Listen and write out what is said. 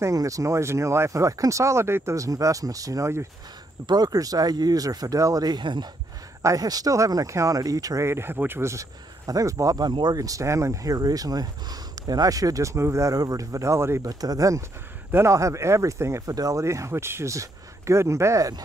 Thing that's noise in your life. I consolidate those investments. You know, the brokers I use are Fidelity, and I still have an account at ETrade, which was, I think it was bought by Morgan Stanley here recently, and I should just move that over to Fidelity. But then I'll have everything at Fidelity, which is good and bad.